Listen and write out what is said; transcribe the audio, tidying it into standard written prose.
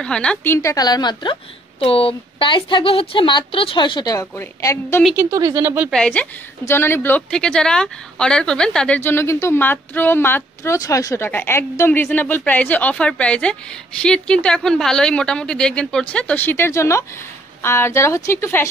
হয় না, তিনটা কালার মাত্র। তো প্রাইস থাকবে হচ্ছে মাত্র 600 টাকা করে, একদমই কিন্তু রিজনেবল প্রাইসে। জননী ব্লগ থেকে যারা অর্ডার করবেন তাদের জন্য কিন্তু মাত্র মাত্র 600 টাকা, একদম রিজনেবল প্রাইসে, অফার প্রাইসে। শীত কিন্তু এখন ভালোই মোটামুটি দু একদিন পড়ছে, তো শীতের জন্য। আর যারা হচ্ছে একটু ফ্যাশন